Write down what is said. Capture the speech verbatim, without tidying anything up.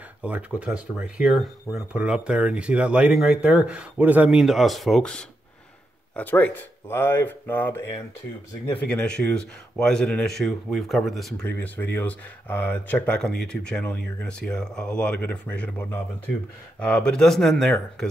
Electrical tester right here. We're gonna put it up there, and you see that lighting right there? What does that mean to us, folks? That's right, live knob and tube. Significant issues. Why is it an issue? We've covered this in previous videos. Uh, check back on the YouTube channel and you're gonna see a, a lot of good information about knob and tube. Uh, but it doesn't end there, 'cause